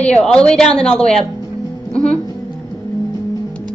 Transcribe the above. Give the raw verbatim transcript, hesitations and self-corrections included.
Video all the way down, then all the way up. Mm-hmm.